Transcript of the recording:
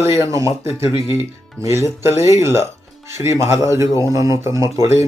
ತಲೆಯನ್ನು ಮತ್ತೆ ತಿರುಗಿ ಮೇಲೆತ್ತಲೇ ಇಲ್ಲ. ಶ್ರೀ ಮಹಾರಾಜರು ಅವನನ್ನು ತಮ್ಮ ತೊಡೆ.